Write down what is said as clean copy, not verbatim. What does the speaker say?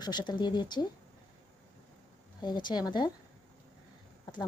সরষের তেল দিয়ে দিয়েছি। হয়ে গেছে আমাদের পাতলা।